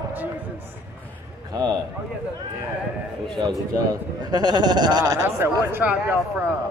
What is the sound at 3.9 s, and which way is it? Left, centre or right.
A man's voice, right.